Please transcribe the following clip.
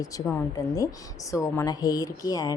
రిచ్గా ఉంటుంది. సో మన హెయిర్కి అండ్.